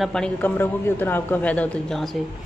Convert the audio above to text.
पानी का कम रखोगे उतना आपका फ़ायदा होता है जहाँ से।